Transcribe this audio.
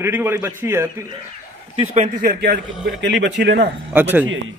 Breeding वाली बच्ची है, 30-35 हजार की आज अकेली बच्ची लेना। अच्छा जी।